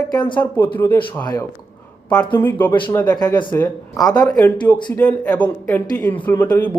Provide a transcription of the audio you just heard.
Cancer প্রতিরোধে সহায়ক। প্রাথমিক গবেষণা দেখা গেছে আদার অ্যান্টিঅক্সিডেন্ট এবং অ্যান্টি ইনফ্লেমেটরি।